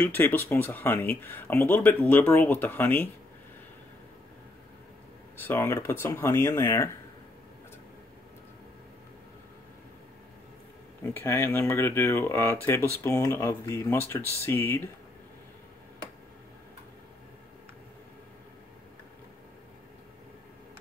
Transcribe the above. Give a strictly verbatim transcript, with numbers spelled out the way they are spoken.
Two tablespoons of honey. I'm a little bit liberal with the honey, so I'm gonna put some honey in there. Okay, and then we're gonna do a tablespoon of the mustard seed.